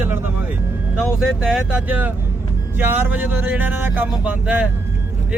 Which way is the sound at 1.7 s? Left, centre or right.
Right.